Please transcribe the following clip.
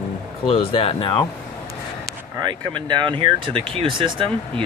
Close that now. All right, coming down here to the Q system, you